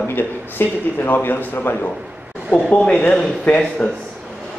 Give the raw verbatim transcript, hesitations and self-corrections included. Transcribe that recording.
Família, cento e trinta e nove anos trabalhou. O Pomerano em festas.